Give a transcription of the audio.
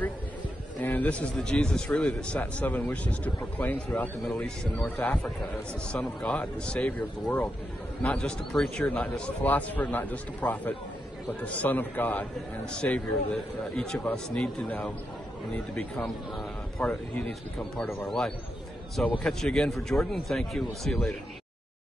And this is the Jesus really that Sat7 wishes to proclaim throughout the Middle East and North Africa as the Son of God, the Savior of the world. Not just a preacher, not just a philosopher, not just a prophet, but the Son of God and Savior that each of us need to know and need to become part of. He needs to become part of our life. So we'll catch you again for Jordan. Thank you. We'll see you later.